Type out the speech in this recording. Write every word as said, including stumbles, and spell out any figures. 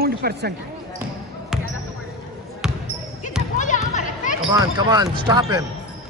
Percent. Come on, come on, stop him.